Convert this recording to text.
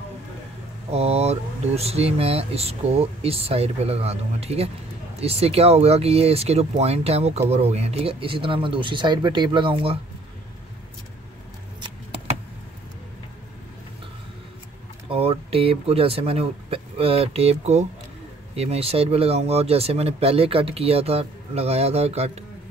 और दूसरी मैं इसको इस साइड पे लगा दूंगा, ठीक है। इससे क्या होगा कि ये इसके जो पॉइंट हैं वो कवर हो गए हैं, ठीक है। इसी तरह मैं दूसरी साइड पे टेप लगाऊंगा और टेप को जैसे मैंने टेप को ये मैं इस साइड पे लगाऊंगा और जैसे मैंने पहले कट किया था, लगाया था कट,